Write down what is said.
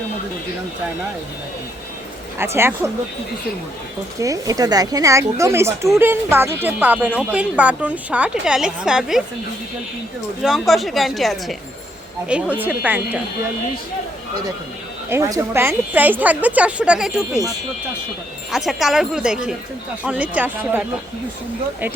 মধ্যে original China, এই যে দেখেন। আচ্ছা, এখন সুন্দর টু পিসের মধ্যে। ওকে, এটা দেখেন, একদম স্টুডেন্ট বাজেটে পাবেন। Open button shirt, এটা Alex fabric. Digital প্রিন্টের। রং কষের গ্যারান্টি আছে। এই হচ্ছে প্যান্টটা। 42, এই দেখেন। এই হচ্ছে প্যান্ট। প্রাইস থাকবে 400 টাকায় টু পিস। মাত্র 400 টাকা। আচ্ছা, কালারগুলো দেখি। অনলি 400 টাকা। খুবই সুন্দর। এটা।